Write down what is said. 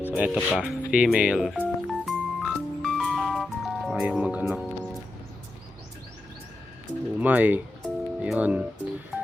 So, eto pa, female. Ayaw mag ano. Umay. Ayun.